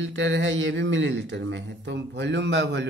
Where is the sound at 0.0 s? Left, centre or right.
Right.